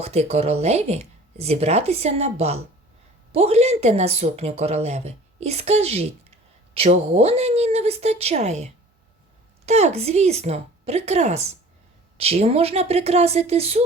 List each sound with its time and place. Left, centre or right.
0.0 s speech: right